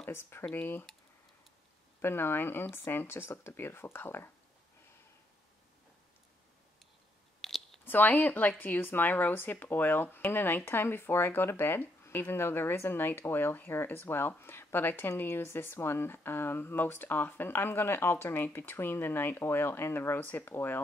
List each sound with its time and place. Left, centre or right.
0.1 s speech: left
2.0 s speech: left
7.4 s a sound: centre
7.8 s speech: left